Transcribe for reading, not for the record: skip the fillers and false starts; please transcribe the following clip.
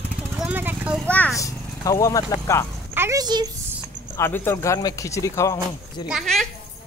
खौवा मतलब खौवा। खौवा मतलब का? आलू चिप्स। अभी तो घर में खिचड़ी खवाहूँ। खिचड़ी। कहाँ?